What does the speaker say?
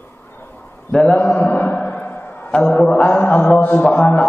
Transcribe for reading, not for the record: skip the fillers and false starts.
Dalam Al-Quran Allah Subhanahu